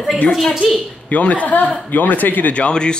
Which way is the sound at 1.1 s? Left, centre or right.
Left.